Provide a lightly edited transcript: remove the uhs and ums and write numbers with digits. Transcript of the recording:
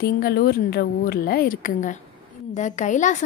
திங்களூர்ன்ற ஊரில் இருக்குங்க. இந்த கைலாச.